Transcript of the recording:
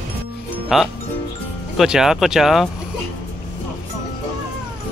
好，过桥，过桥。